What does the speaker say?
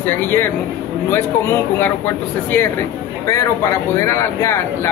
Decía Guillermo, no es común que un aeropuerto se cierre, pero para poder alargar la